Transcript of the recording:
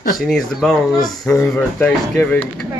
She needs the bones for Thanksgiving.